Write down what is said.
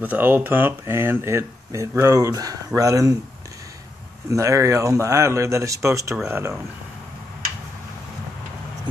With the oil pump, and it rode right in the area on the idler that it's supposed to ride on.